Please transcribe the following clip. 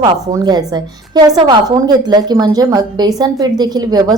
वाफवून घ्यायचं आहे. हे असं वाफवून घेतलं की म्हणजे मग बेसन पीठ देखील व्यवस्थित.